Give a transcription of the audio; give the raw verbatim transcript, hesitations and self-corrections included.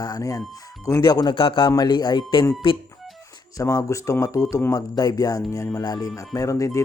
Ano yan. Kung hindi ako nagkakamali ay ten feet sa mga gustong matutong mag-dive yan, yan malalim. At mayroon din dito.